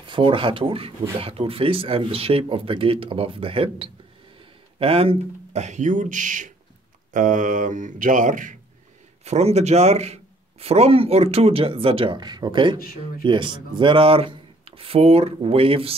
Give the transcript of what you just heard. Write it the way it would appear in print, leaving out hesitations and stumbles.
Four Hathor with the Hathor face and the shape of the gate above the head, and a huge jar. From the jar, from or to the jar, okay? Sure. Yes, there are four waves.